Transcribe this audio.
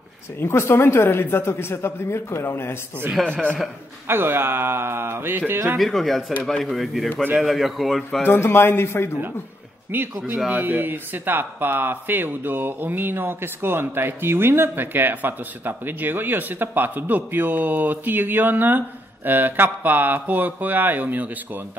Sì, in questo momento ho realizzato che il setup di Mirko era onesto. Allora, vedete C'è Mirko che alza le mani come dire: qual è la mia colpa? Don't mind if I do. Esatto. Mirko Scusate. Quindi setuppa Feudo, Omino che sconta e Tywin, perché ha fatto il setup leggero. Io ho setuppato doppio Tyrion, K Porpora e Omino che sconta.